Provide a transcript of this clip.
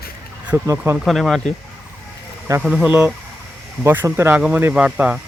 শুকনো খনখনে মাটি। এখন হলো বসন্তের আগমনী বার্তা।